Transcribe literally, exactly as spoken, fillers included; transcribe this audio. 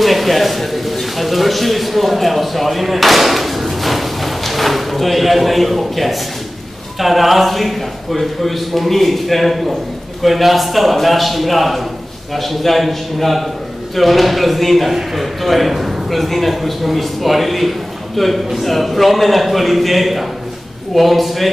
Kese. A završili smo, evo, sa ovime, to je jedna i po kesa. Ta razlika koju, koju smo mi trenutno, koja je nastala našim radom, našim zajedničkim radom, to je ona praznina, to, to je praznina koju smo mi stvorili, to je a, promena kvaliteta u ovom svetu.